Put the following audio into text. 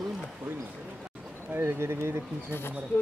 अरे देखिए देखिए, देखिए, पीछे घूम रहा है।